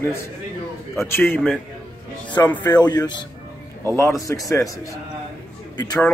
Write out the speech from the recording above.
Achievement, some failures, a lot of successes. Eternal.